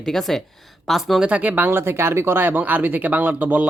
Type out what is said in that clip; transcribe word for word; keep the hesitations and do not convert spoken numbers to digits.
ঠিক আছে? পাঁচ নঙে থাকে বাংলা থেকে আরবি করা এবং আরবি থেকে বাংলার তো বললাম।